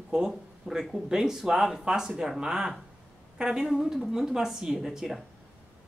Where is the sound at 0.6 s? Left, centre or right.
Centre.